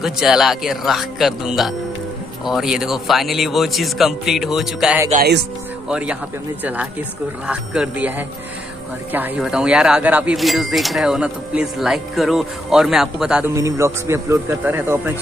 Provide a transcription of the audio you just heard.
को जला के राख कर दूंगा। और ये देखो फाइनली वो चीज़ कंप्लीट हो चुका है गाइस। और यहाँ पे हमने जला के इसको राख कर दिया है। और क्या ही बताऊं यार, अगर आप ये वीडियोस देख रहे हो ना तो प्लीज़ लाइक करो। और मैं आपको बता दूं मिनी ब्लॉग्स भी अपलोड करता रहता हूँ अपने।